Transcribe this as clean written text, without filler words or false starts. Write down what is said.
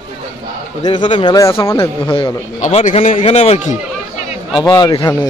এদের সাথে মেলায় আসা মানে হয়ে গেল। আবার এখানে, এখানে আবার কি, আবার এখানে।